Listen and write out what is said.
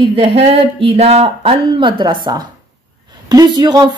الذهاب إلى المدرسة. Plusieurs.